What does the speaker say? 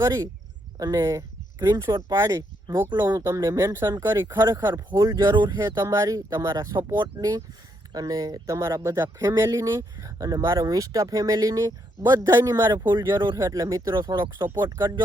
કરી અને સ્ક્રીનશોટ પાડી મોકલો, હું તમને મેન્શન કરી. ખરેખર ફૂલ જરૂર છે તમારી, તમારા સપોર્ટની અને તમારા બધા ફેમિલીની અને મારા ઇન્સ્ટા ફેમિલીની, બધાની મારે ફૂલ જરૂર છે. એટલે મિત્રો, થોડોક સપોર્ટ કરજો.